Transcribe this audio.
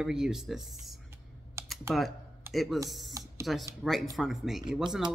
Never used this, but it was just right in front of me. It wasn't a